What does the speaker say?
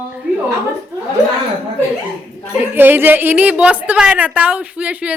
এই যে ইনি বসতে পারে না, তাও শুয়ে শুয়ে।